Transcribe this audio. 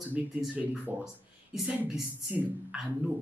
To make things ready for us. He said, "Be still and know."